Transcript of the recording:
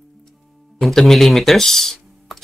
Into millimeters.